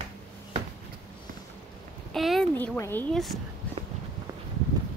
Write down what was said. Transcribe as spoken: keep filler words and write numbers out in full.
Anyways.